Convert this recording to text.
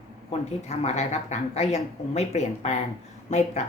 คนที่ทำอะไรลับหลังก็ยังคงไม่เปลี่ยนแปลง ไม่ปรับ